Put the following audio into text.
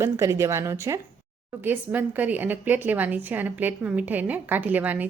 બંધ કરી દેવાનો છે. તો ગેસ બંધ કરી અને પ્લેટ લેવાની છે અને પ્લેટમાં મીઠાઈને કાઢી લેવાની.